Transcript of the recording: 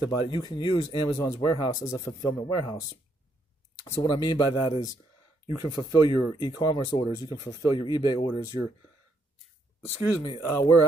About it, you can use Amazon's warehouse as a fulfillment warehouse. So what I mean by that is you can fulfill your e-commerce orders, you can fulfill your eBay orders, your,